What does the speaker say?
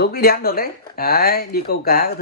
Giấu quỹ đen được đấy. Đấy, đi câu cá.